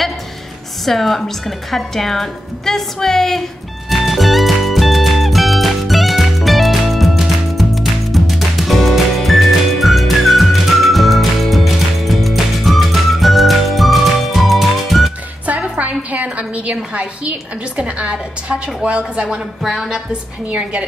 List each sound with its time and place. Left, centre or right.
0.8 s speech: centre
3.9 s music: centre
15.4 s a sound: right
17.7 s a woman's voice: right
19.6 s speech: centre
20.1 s a woman's voice: right